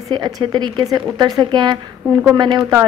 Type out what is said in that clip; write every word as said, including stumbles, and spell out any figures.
से अच्छे तरीके से उतर सके हैं, उनको मैंने उतार।